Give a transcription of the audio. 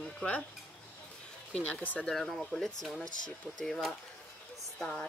Quindi anche se è della nuova collezione ci poteva stare.